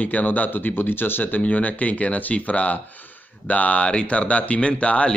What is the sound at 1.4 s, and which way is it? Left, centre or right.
Speech, left.